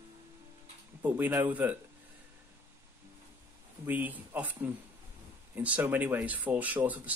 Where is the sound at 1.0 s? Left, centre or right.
Right.